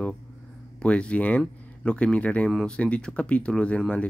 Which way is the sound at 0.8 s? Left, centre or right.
Left.